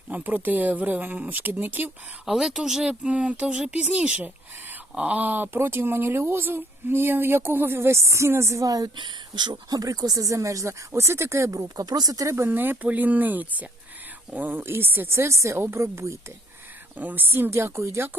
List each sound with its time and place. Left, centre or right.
0.1 s speech: right
2.2 s speech: centre; by 5.5 s right
5.5 s speech: right
8.6 s a woman's voice: right
12.5 s speech: right
17.0 s speech: right
17.5 s speech: right